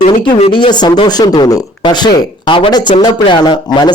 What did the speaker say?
എനിക്ക് വലിയ സന്തോഷം തോന്നി. പക്ഷേ അവിടെ ചെന്നപ്പോഴാണ്.